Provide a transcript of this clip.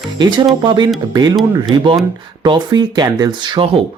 এছাড়াও পাবেন balloon, ribbon, toffee, candles সহ।